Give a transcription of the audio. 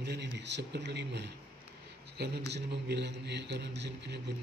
Kemudian ini 1/5. Karena di sini pembilangnya, karena di sini penyebut.